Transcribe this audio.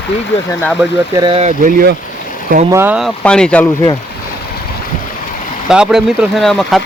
પી ગયો છે અને આ બાજુ અત્યારે જોઈ લ્યો, ઘઉંમાં પાણી ચાલુ છે. તો આપણે મિત્રો છે ને આમાં ખાતર.